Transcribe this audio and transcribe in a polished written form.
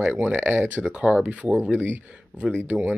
Might want to add to the car before really, really doing.